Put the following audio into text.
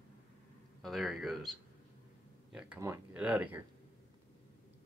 Oh, there he goes. Yeah, come on, get out of here.